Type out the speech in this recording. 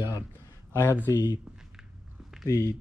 I have the